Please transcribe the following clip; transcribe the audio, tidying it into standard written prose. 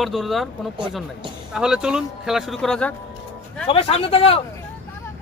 দৌড় দেওয়ার কোনো প্রয়োজন নাই। তাহলে চলুন খেলা শুরু করা যাক। সবাই সামনে তাকাও।